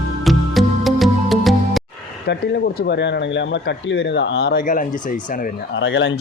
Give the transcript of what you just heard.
കട്ടിലിനെ കുറിച്ച് പറയാനാണെങ്കിൽ നമ്മളെ കട്ടിൽ വരുന്നത് 6.25 5 സൈസാണ് വരുന്നത്. 6.25 5.